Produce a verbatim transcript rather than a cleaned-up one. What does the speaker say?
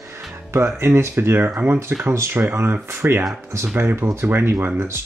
But in this video, I wanted to concentrate on a free app that's available to anyone that's